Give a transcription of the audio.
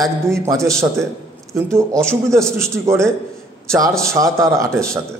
1, 2, 5-এর সাথে, কিন্তু অসুবিধা সৃষ্টি করে 4, 7 আর 8-এর সাথে।